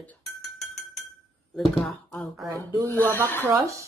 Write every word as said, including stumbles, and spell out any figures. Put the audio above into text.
Liquor, alcohol. Alright, do you have a crush?